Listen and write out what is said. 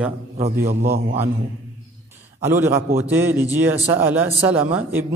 radiyallahu anhu. Alor, li raporte, li dir, سأل سلمة ابن